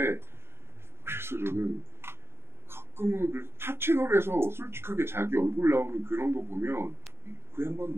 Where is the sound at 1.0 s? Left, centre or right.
Right.